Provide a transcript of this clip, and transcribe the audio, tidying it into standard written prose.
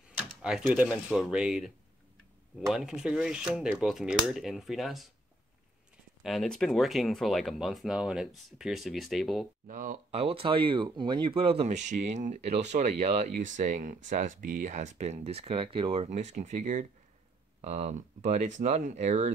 I threw them into a RAID 1 configuration. They're both mirrored in FreeNAS. And it's been working for like a month now, and it appears to be stable. Now, I will tell you, when you boot up the machine, it'll sort of yell at you saying SASB has been disconnected or misconfigured. But it's not an error.